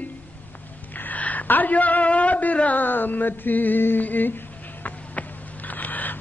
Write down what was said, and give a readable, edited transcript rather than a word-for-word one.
أرجو برحمتي.